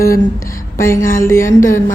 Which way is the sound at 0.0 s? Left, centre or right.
Centre.